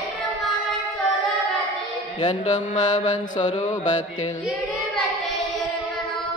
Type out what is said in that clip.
என்றும் அவன் சொரூபத்தில். ஈடுபட்டு இருக்கணும்.